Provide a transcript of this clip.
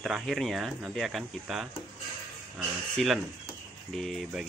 Terakhirnya nanti akan kita sealant di bagian.